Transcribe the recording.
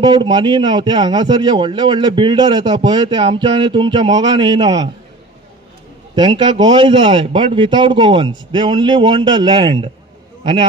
About money now. ते हांगासर जे व्हडले व्हडले बिल्डर येता पळय, ते आमच्या आनी तुमच्या मोगान येयना. तांकां गोंय जाय, but without Goans. They only want the land. आनी.